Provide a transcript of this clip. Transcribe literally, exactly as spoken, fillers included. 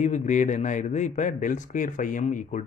Grade என்ன ஆயிடுது இப்போ? Del square phi m equal.